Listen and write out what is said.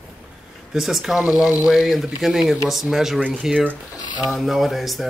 This has come a long way. In the beginning it was measuring here. Nowadays there